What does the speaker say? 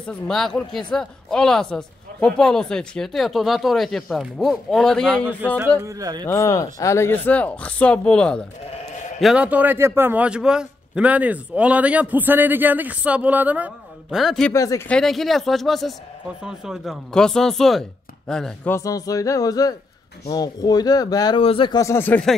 Siz ma'qul kelsa olasiz. Qo'pol bo'lsa aytish kerakda, yo noto'g'ri aytyapmanmi? Bu oladigan insonni haligisi hisob bo'ladi. Ya noto'g'ri aytyapmanmi, hoji buva? Nima deysiz? Oladigan pul sanaydigandek hisob bo'ladimi? Mana tepasiga qaydan kelyapsiz, hoji buva siz? Kosonsoydanman. Kosonsoy. Mana Kosonsoydan o'zi qo'ydi, bari o'zi Kosonsoydan.